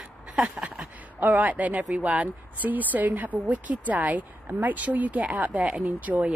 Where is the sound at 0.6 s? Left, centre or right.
Right.